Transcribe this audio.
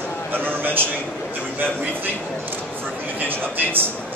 I remember mentioning that we met weekly for communication updates.